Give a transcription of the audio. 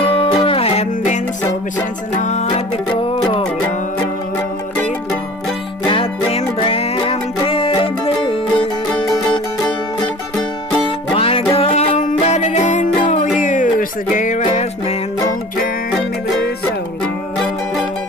I haven't been sober since the night before. Lordy, Lord, got them brown blues. Wanna go home, but it ain't no use. The jailhouse man won't turn me loose. Oh, Lord.